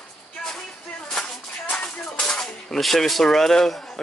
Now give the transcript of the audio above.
On the Chevy Silverado.